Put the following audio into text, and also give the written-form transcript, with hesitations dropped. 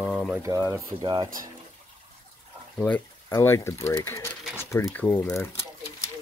Oh my god, I forgot. I like the brake. It's pretty cool, man.